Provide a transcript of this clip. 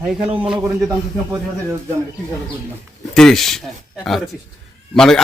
হ্যাঁ, এখানেও মনে করেন যে দাম চাচ্ছিলাম 35,000, 30,000 করে দিলাম। 30। হ্যাঁ, একেবারে fixed। মানে।